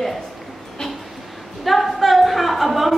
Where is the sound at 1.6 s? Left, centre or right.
Centre.